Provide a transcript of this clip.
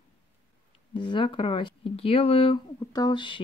Закрасить. Делаю утолщение.